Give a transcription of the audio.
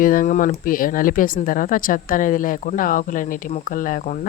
ఈ విధంగా మనం నలిపేసిన తర్వాత చెత్త అనేది లేకుండా, ఆకులన్నిటి ముక్కలు లేకుండా.